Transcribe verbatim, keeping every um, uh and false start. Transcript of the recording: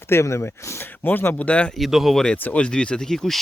Активними. Можна буде і договоритися. Ось дивіться, такі кущі.